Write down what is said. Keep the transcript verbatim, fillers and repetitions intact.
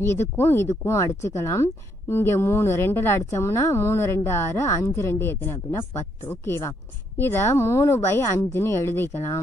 இதுக்கும் இதுக்கும் அடிச்சுக்கலாம். இங்கே மூணு ரெண்டில் அடித்தோம்னா மூணு ரெண்டு ஆறு, அஞ்சு ரெண்டு எத்தனை அப்படின்னா பத்து. ஓகேவா? இதை மூணு பை அஞ்சுன்னு எழுதிக்கலாம்.